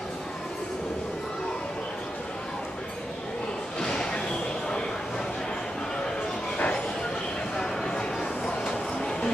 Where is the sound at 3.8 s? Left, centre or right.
Centre.